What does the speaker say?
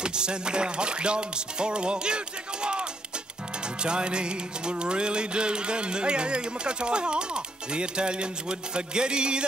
Would send their hot dogs for a walk. You take a walk! The Chinese would really do their noodles. 哎呀，有冇搞錯啊？ The Italians would forget.